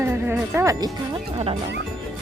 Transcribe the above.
สวัสดีครับ